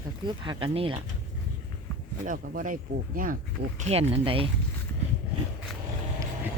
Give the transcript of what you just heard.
ก็คือผักอันนี้ล่ะ แล้วก็บ่ได้ปลูกยากปลูกแค้นอันใด